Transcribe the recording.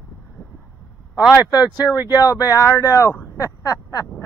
All right, folks, here we go, man. I don't know.